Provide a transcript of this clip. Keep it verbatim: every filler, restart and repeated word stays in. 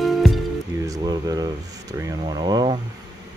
Use a little bit of three in one oil.